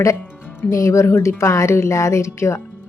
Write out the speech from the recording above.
ഇവിടെ നെയ്ബർഹുഡ് ഇപ്പം ആരും ഇല്ലാതെ ഇരിക്കുക.